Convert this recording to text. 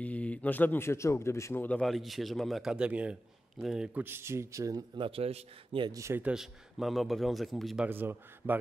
I no źle bym się czuł, gdybyśmy udawali dzisiaj, że mamy akademię ku czci czy na cześć. Nie, dzisiaj też mamy obowiązek mówić bardzo, bardzo.